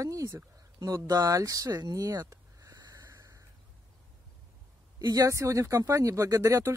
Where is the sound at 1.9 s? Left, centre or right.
Right.